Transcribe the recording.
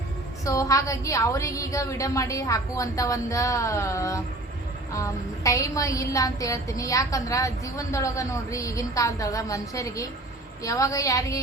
So ಹಾಗಾಗಿ ಅವ್ರಿಗೀಗ video ಮಾಡಿ ಹಾಕುವಂಥ ಒಂದು ಟೈಮ್ ಇಲ್ಲ ಅಂತ ಹೇಳ್ತೀನಿ. ಯಾಕಂದ್ರೆ ಜೀವನದೊಳಗೆ ನೋಡ್ರಿ, ಈಗಿನ ಕಾಲದೊಳಗೆ ಮನುಷ್ಯರಿಗೆ ಯಾವಾಗ ಯಾರಿಗೆ.